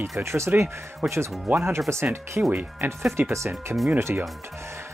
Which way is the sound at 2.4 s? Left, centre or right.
Right.